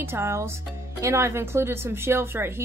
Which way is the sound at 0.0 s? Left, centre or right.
Centre.